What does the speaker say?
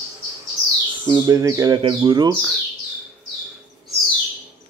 10 benteng anakan burung.